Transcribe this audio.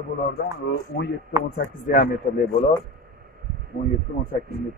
Bulardan 17-18 diametrli bo'lar. 17-18.